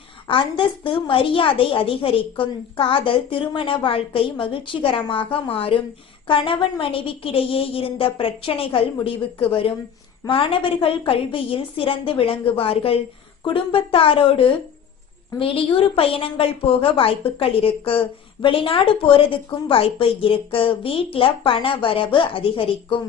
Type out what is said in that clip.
அந்தஸ்து மரியாதை அதிகரிக்கும். காதல் திருமண வாழ்க்கை மகிழ்ச்சிகரமாக மாறும். கணவன் மனைவிக்கிடையே இருந்த பிரச்சனைகள் முடிவுக்கு வரும். மாணவர்கள் கல்வியில் சிறந்து விளங்குவார்கள். குடும்பத்தாரோடு வெளியூர் பயணங்கள் போக வாய்ப்புகள் இருக்கு. வெளிநாடு போறதுக்கும் வாய்ப்பு இருக்கு. வீட்டில் பண வரவு அதிகரிக்கும்.